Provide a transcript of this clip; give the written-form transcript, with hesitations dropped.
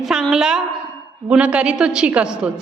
चांगला गुणकारी तो चीक असतोच.